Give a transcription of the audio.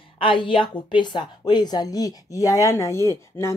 Aya kopesa oyo ezali yaya na ye na.